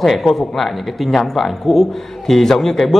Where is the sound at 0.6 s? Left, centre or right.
Centre.